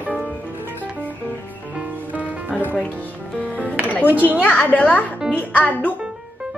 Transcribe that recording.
Aduk lagi. Kuncinya adalah diaduk.